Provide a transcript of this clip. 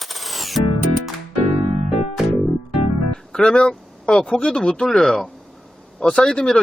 그러면 고개도 못 돌려요. 사이드미러.